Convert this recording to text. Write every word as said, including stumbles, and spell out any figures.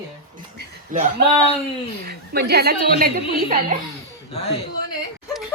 मग म्हणजे ह्याला चोर नाही तर पोलीस आला. कोण आहे?